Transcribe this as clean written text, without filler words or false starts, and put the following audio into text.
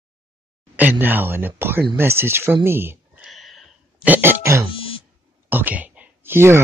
And now an important message from me. Okay, you're